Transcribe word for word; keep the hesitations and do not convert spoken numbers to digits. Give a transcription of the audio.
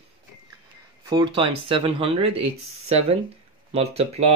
four times seven hundred, it's seven multiply.